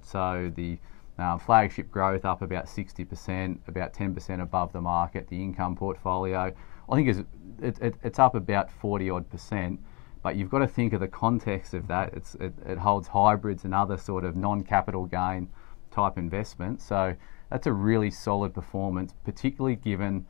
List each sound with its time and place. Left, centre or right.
0.1 s speech: centre
10.4 s speech: centre